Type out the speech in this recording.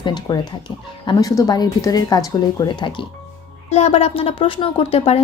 করে থাকে, আমি শুধু বাড়ির ভিতরের কাজগুলোই করে থাকি। তাহলে আবার আপনারা প্রশ্নও করতে পারেন।